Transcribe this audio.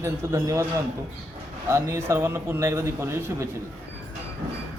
त्यांचं धन्यवाद मानतो आणि सर्वांना पुन्हा एकदा दीपावलीची शुभेच्छा देतो.